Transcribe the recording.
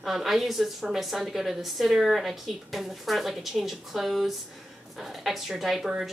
I use this for my son to go to the sitter, and I keep in the front like a change of clothes, extra diaper.